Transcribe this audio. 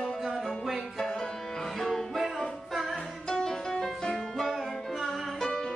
Gonna wake up, you will find you were blind.